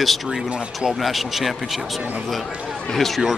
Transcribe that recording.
History. We don't have 12 national championships. We don't have the history.